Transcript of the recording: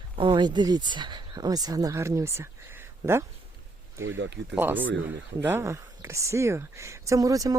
Ой, дивіться, ось вона гарнюся. Да? Ой, да, квіти Класно. Здорові у них. Да, красиво. В цьому році,